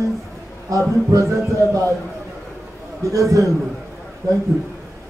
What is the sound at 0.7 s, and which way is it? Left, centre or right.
Speech, right.